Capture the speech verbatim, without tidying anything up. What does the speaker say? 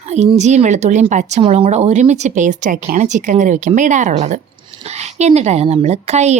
ഇഞ്ചിയും വെളുത്തുള്ളിയും പച്ചമുളകും കൂടെ ഒരുമിച്ച് പേസ്റ്റാക്കിയാണ് ചിക്കൻ കറി വയ്ക്കുമ്പോൾ ഇടാറുള്ളത്. എന്നിട്ടാണ് നമ്മൾ കൈ.